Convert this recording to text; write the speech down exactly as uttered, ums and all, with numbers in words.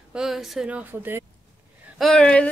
Oh, it's an awful day. Alright.